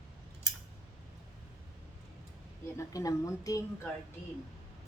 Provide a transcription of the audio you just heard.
Yan ang kinang munting garden.